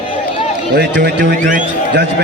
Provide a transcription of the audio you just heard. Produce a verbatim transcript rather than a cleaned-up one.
Wait, wait, wait, wait, judgement.